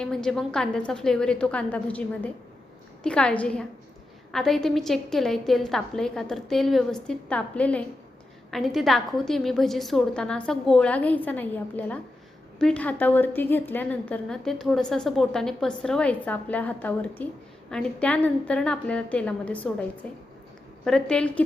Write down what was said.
म्हणजे मग कांद्याचा फ्लेवर येतो कांदा भजीमध्ये, ती काळजी घ्या. आता इथे मी चेक केलं आहे तेल तापलं आहे का, तर तेल व्यवस्थित तापलेलं आहे आणि ते दाखवते मी भजी सोडताना असा गोळा घ्यायचा नाही आहे आपल्याला. पीठ हातावरती घेतल्यानंतर ना ते थोडंसं असं बोटाने पसरवायचं आपल्या हातावरती आणि त्यानंतर ना आपल्याला तेलामध्ये सोडायचं आहे. परत तेल.